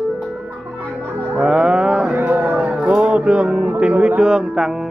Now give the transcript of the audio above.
Đó. Cô Trường Trịnh Huy Trường tặng.